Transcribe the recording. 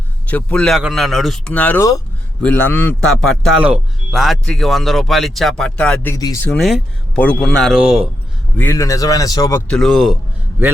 చెప్పులు లేకుండా నడుస్తున్నారు. వీళ్ళంతా పట్టాలు రాత్రికి 100 రూపాయలు ఇచ్చి ఆ పట్టా అద్దెకి తీసుకుని పడుకున్నారు. వీళ్ళు నిజమైన శివభక్తులు.